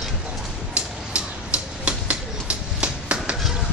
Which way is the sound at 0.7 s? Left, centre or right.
Right.